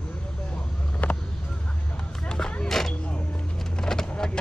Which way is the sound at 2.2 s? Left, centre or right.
Left.